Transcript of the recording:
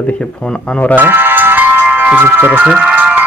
देखिए phone on हो रहा है कुछ इस तरह से।